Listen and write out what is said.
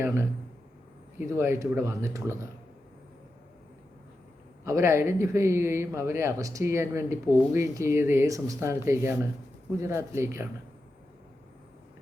ആണ് ഇതുമായിട്ടിവിടെ വന്നിട്ടുള്ളത്. അവരെ ഐഡൻറ്റിഫൈ ചെയ്യുകയും അവരെ അറസ്റ്റ് ചെയ്യാൻ വേണ്ടി പോവുകയും ചെയ്തത് ഏത് സംസ്ഥാനത്തേക്കാണ്? ഗുജറാത്തിലേക്കാണ്.